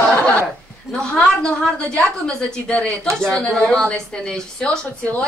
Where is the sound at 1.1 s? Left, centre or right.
Centre.